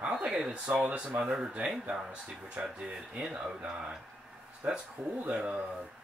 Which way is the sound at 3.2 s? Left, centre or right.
Right.